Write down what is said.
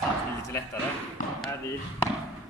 Så det blir lite lättare. Här vid.